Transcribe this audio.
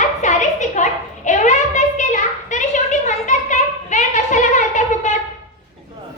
सारेच तिखट. एवढा अभ्यास केला तरी शेवटी म्हणतात काय, वेळ कशाला घालता फुकट.